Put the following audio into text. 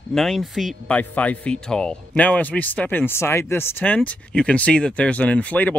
9 feet by 5 feet tall. Now, as we step inside this tent, you can see that there's an inflatable